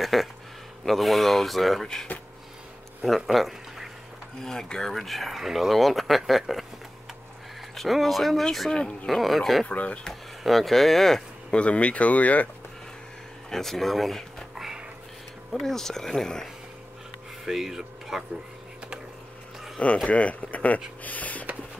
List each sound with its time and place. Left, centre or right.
0.0 s speech: centre
3.0 s speech: centre
4.4 s speech: centre
7.7 s speech: centre
8.6 s speech: centre
9.0 s speech: centre
9.7 s speech: left
10.4 s speech: centre
11.5 s speech: left
13.5 s a sound: centre
15.5 s speech: centre
17.5 s speech: centre
20.1 s speech: left